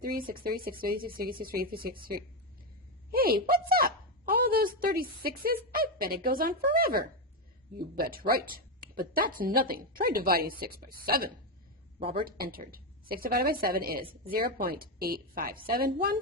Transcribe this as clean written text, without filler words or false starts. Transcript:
3, 6, 3, 6, 3, 6, 3, 6, 3, 3, 6, 3. Hey, what's up? All those 36s? I bet it goes on forever. You bet right. But that's nothing. Try dividing 6 by 7. Robert entered. 6 divided by 7 is 0.85714.